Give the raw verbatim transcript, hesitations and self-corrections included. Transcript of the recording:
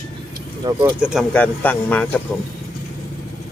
เราก็จะทำการตั้ง mark ครับผม